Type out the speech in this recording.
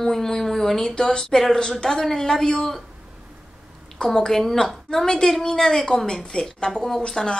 Muy, muy, muy bonitos, pero el resultado en el labio como que no me termina de convencer. Tampoco me gusta nada.